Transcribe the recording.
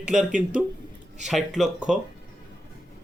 Hitler কিন্তু 60 লক্ষ।